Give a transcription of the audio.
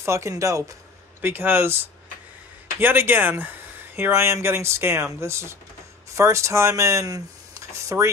Fucking dope. Because, yet again, here I am getting scammed. This is first time in 3